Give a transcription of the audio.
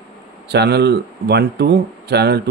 Channel 1 2, channel 2.